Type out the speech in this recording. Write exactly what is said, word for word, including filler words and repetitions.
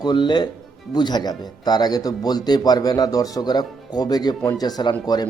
করলে বোঝা যাবে, তার আগে তো বলতেই পারবে না দর্শকেরা কবে যে পঞ্চাশ রান করে।